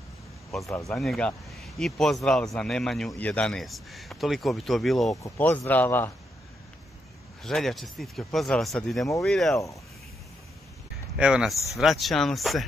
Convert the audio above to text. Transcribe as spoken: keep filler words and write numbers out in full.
Pozdrav za njega i pozdrav za Nemanju jedanaest. Toliko bi to bilo oko pozdrava. Želja, čestitke, pozdrava, sad idemo u video. Evo nas, vraćamo se.